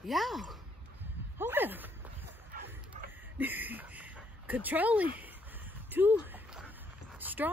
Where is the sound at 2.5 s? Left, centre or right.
Right.